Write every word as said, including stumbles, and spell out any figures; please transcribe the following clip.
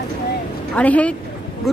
आणि हे.